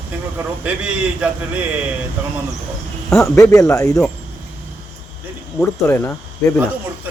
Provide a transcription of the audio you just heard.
ತಿಂಗಳು ಕರು ಬೇಬಿ ಜಾತ್ರೆಯಲ್ಲಿ ತಗೊಂಡ್ಬಂದದ್ದು. ಹಾಂ, ಬೇಬಿ ಅಲ್ಲ ಇದು. ಬೇಬಿ. ಮುಡುಕ್ತೊರೆನಾ ಬೇಬಿನಾ? ಅದು ಮುಡುಕ್ತಾರೆ.